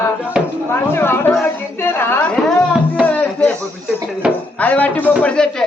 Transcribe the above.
మనిషి వాడడానికి ఇంతేనా? అది బట్టి బొప్పడి సెట్టే.